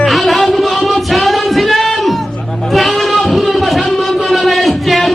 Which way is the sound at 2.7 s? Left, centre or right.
Centre.